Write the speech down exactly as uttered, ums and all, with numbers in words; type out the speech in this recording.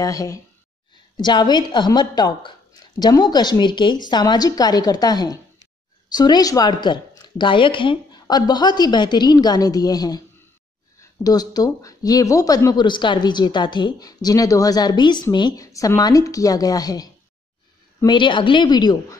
है। जावेद अहमद टॉक जम्मू कश्मीर के सामाजिक कार्यकर्ता हैं। सुरेश वाडकर गायक हैं और बहुत ही बेहतरीन गाने दिए हैं। दोस्तों, ये वो पद्म पुरस्कार विजेता थे जिन्हें दो हज़ार बीस में सम्मानित किया गया है। मेरे अगले वीडियो।